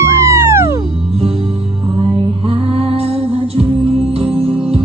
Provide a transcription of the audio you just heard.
I have a dream.